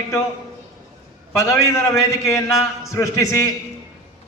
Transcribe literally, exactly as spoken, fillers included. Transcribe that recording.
ಇಟ್ಟು ಪದವೀಧರ ವೇದಿಕೆಯನ್ನು ಸೃಷ್ಟಿಸಿ.